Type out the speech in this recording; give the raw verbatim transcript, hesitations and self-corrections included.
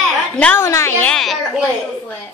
No, not yet. Lit.